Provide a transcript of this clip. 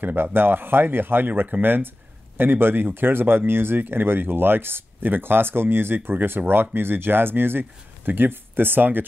About. Now, I highly, highly recommend anybody who cares about music, anybody who likes even classical music, progressive rock music, jazz music, to give this song a